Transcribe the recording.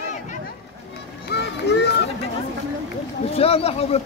مش.